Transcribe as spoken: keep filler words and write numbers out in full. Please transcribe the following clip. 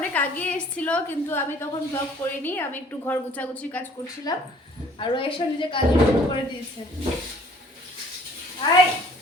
অনেক আগে এসেছিল, কিন্তু আমি তখন ব্লগ করিনি, আমি একটু ঘর গুছাগুছি কাজ করছিলাম, আর ও এসে নিজের কাজ শুরু করে দিয়েছে। আই.